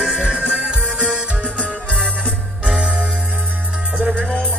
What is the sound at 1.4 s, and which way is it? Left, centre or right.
Music, left.